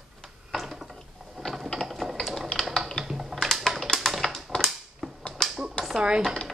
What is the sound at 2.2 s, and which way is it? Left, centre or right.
Typing, centre.